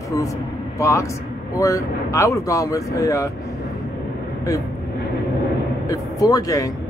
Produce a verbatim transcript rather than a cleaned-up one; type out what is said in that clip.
Proof box, or I would have gone with a, uh, a, a four gang.